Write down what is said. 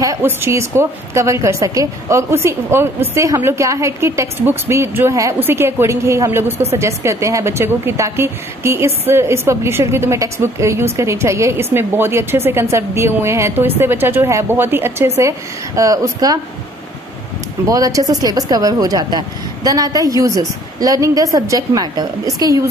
है उस चीज़ को कवर कर सके। और उससे हम लोग क्या है कि टेक्स्ट बुक्स भी जो है उसी के अकॉर्डिंग ही हम लोग उसको सजेस्ट करते हैं बच्चे को कि ताकि कि इस पब्लिशर की तुम्हें text book use करनी चाहिए, इसमें बहुत ही अच्छे से कंसेप्ट दिए हुए हैं। तो इससे बच्चा जो है बहुत ही अच्छे से उसका बहुत अच्छे से सिलेबस कवर हो जाता है। Then आता है uses, learning the subject matter. इसके।